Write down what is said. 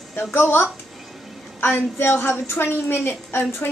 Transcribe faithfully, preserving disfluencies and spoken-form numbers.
They'll go up and they'll have a twenty minute, um, twenty.